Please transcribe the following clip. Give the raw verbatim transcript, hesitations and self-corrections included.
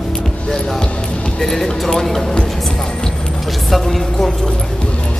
della, dell'elettronica, come c'è stato. Cioè c'è stato un incontro tra le due cose.